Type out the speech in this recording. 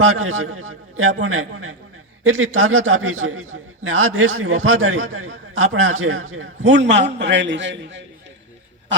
કે છે એ આપણને એટલી તાકાત આપી છે ને આ દેશની વફાદારી આપણા છે ખૂનમાં રહેલી છે.